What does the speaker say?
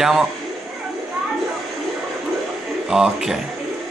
Andiamo. Ok.